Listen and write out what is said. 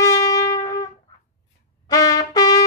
(no speech)